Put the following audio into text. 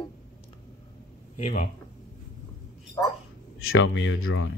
Emo, show me your drawing.